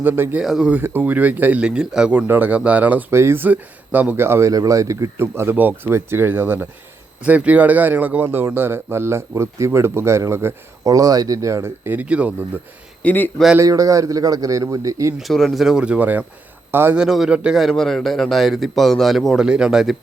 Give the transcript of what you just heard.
എന്നുണ്ടെങ്കിൽ അത് ഊരി വയ്ക്കാൻ, ഇല്ലെങ്കിൽ അത് കൊണ്ടു നടക്കാം. ധാരാളം സ്പേസ് നമുക്ക് അവൈലബിൾ ആയിട്ട് കിട്ടും അത് ബോക്സ് വെച്ച് കഴിഞ്ഞാൽ തന്നെ. സേഫ്റ്റി ഗാർഡ് കാര്യങ്ങളൊക്കെ വന്നതുകൊണ്ട് തന്നെ നല്ല വൃത്തിയും വെടുപ്പും കാര്യങ്ങളൊക്കെ ഉള്ളതായിട്ട് തന്നെയാണ് എനിക്ക് തോന്നുന്നത്. ഇനി വിലയുടെ കാര്യത്തിൽ കടക്കുന്നതിന് മുന്നേ ഇൻഷുറൻസിനെ കുറിച്ച് പറയാം. ആദ്യം തന്നെ ഒരൊറ്റ കാര്യം പറയട്ടെ, 2014 മോഡൽ 2000.